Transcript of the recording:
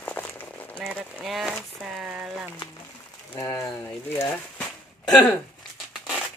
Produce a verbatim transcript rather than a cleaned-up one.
Mereknya Salam. Nah, ini ya.